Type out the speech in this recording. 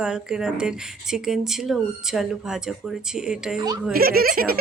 কালকে রাতের চিকেন ছিল, উচ্ছে আলু ভাজা করেছি, এটাই হয়ে গেছে।